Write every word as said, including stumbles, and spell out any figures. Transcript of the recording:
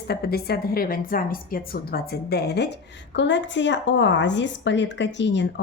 п'ятдесят гривень замість п'ятсот двадцять дев'ять. Колекція Оазіс, палетка тінін.